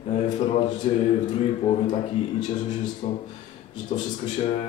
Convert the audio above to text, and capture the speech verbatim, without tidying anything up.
wprowadzić w drugiej połowie, tak, i, i cieszę się, że to, że to wszystko się